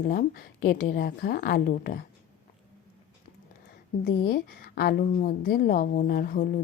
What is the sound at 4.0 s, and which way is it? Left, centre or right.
A woman's voice, left.